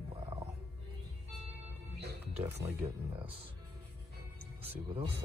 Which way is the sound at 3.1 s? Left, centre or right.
Centre.